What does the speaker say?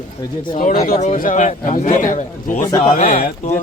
થોડો તો રોષ આવે. રોષ આવે તો.